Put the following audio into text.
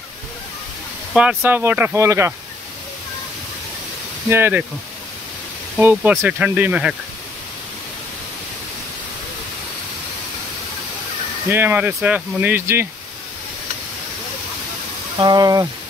पारसा waterfall का। ये देखो ऊपर से ठंडी महक। ये हमारे शेफ मुनीष जी और।